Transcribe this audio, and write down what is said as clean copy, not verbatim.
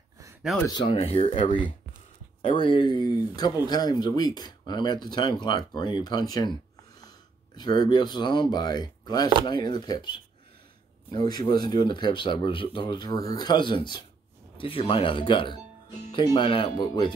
Now this song I hear every couple of times a week when I'm at the time clock when you punch in. It's a very beautiful song by Gladys Knight and the Pips. No, she wasn't doing the Pips. Those were her cousins. Get your mind out of the gutter. Take mine out with